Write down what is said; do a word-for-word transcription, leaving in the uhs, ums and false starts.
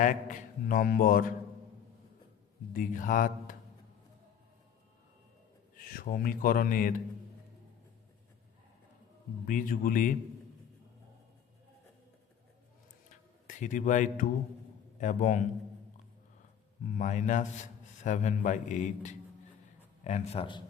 এক নম্বর দ্বিঘাত সমীকরণের বীজগুলি three by two এবং minus seven by eight. Answer.